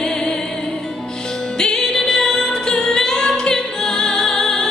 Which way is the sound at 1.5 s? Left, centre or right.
Centre.